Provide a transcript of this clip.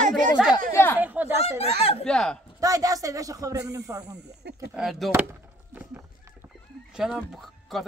بیا. خود دست بشه. بیا. دای دست بشه، خب رو ببینیم فرغون بیا. دو. چنم.